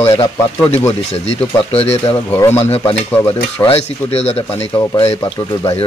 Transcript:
এটা পাত্ৰ দিব দিছে, যিটো পাত্ৰইদি তেওঁলোকৰ ঘৰৰ মানুহে পানী খোৱা বাদেও চৰাই চিৰিকটিয়ে যাতে পানী খাব পাৰে, সেই পাত্ৰটোৰ বাহিৰত।